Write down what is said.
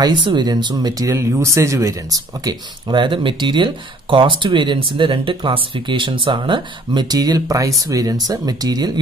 Price വേരിയൻസും material usage വേരിയൻസും. Okay, അതായത് material cost വേരിയൻസിന്റെ രണ്ട് classifications ആണ് material price variance, material.